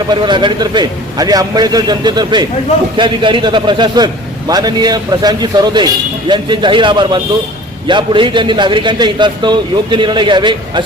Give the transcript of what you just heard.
परिवहन आघाडीतर्फे आणि आंबेडकर जनतेतर्फे मुख्याधिकारी तथा प्रशासक माननीय प्रशांतजी सरोदे यांचे जाहीर आभार मानतो. यापुढेही त्यांनी नागरिकांच्या हितास्तव योग्य निर्णय घ्यावे.